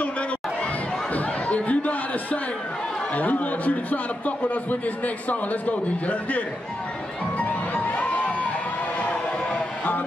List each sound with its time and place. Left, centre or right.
1.1 s a sound: left
3.2 s a man's voice: left
7.3 s music: left
9.5 s music: left